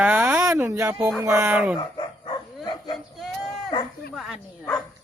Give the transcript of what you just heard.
หนุนยาพงมาหนุน เออเจนเจนคือว่าอันนี้ล่ะ